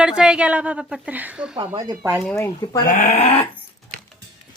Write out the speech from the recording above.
इकडचाही गेला बाबा पत्र. सोपामध्ये पाणी होईन ते परत.